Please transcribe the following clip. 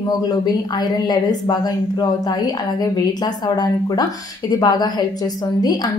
Haemoglobin, iron levels బాగా improve అవుతాయి. అలాగే వెయిట్ లాస్ అవడానికి కూడా ఇది బాగా హెల్ప్ చేస్తుంది.